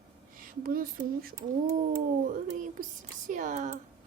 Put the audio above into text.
Bu nasıl olmuş? Oo, bu simsiyah.